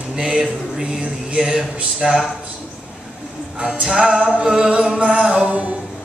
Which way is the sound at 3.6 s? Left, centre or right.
Right.